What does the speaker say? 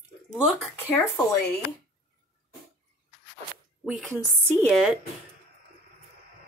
Look carefully. We can see it.